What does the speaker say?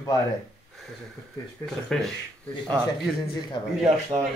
Mübarək. 45. 45. 78-ci il təvəllüd. Bir yaşdan.